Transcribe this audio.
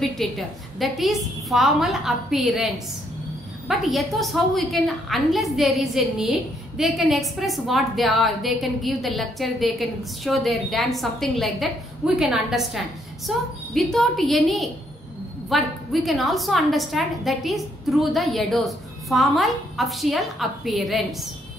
It. That is formal appearance. But ethos, how we can, unless there is a need, they can express what they are, they can give the lecture, they can show their dance, something like that, we can understand. So without any work, we can also understand, that is through the eidos, formal official appearance.